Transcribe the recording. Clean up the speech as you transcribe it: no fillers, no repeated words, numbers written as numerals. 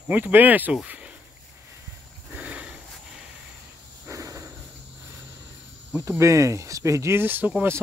Muito bem, Surf. Muito bem, as perdizes estão começando.